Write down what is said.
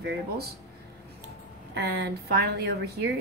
Variables. And finally over here